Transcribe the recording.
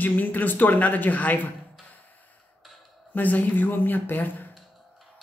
De mim, transtornada de raiva. Mas aí viu a minha perna.